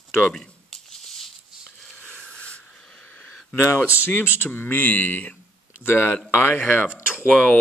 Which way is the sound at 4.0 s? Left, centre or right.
Left.